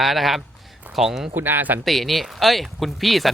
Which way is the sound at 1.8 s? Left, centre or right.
Centre.